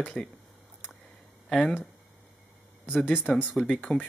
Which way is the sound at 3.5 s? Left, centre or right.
Centre.